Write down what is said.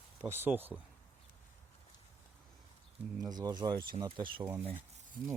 Посохли. Незважаючи на те, що вони, ну,